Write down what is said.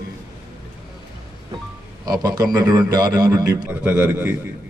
ఆ పక్కన ఉన్నటువంటి ఆర్అండ్బి కృష్ణ గారికి.